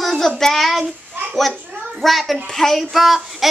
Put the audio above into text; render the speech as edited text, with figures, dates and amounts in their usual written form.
Is a bag with wrapping paper.